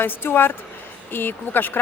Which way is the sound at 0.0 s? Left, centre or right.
Left.